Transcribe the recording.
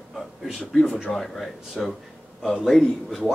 It was just a beautiful drawing, right? So a lady was walking.